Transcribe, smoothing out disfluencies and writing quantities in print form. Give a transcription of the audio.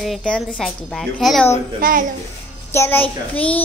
Return the cycle back. Hello. Hello. Can I please?